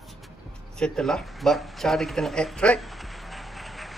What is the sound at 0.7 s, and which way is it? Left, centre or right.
Speech, centre.